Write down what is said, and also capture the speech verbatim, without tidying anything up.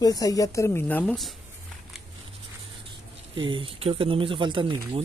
Pues ahí ya terminamos. Eh, creo que no me hizo falta ninguno.